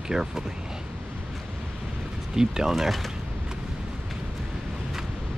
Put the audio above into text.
Carefully. It's deep down there.